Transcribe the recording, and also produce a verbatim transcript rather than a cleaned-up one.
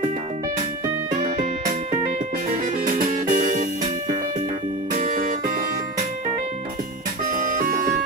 (no speech)